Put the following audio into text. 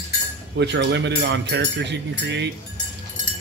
which are limited on characters you can create.